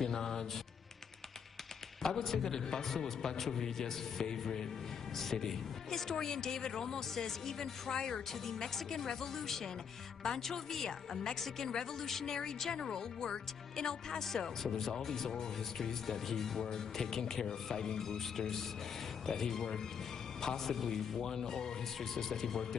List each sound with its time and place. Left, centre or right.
0.0 s mantra: centre
2.0 s a woman's voice: centre